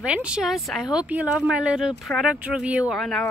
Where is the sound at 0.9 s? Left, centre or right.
Right.